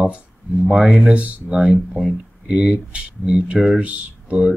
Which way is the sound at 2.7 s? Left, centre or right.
Right.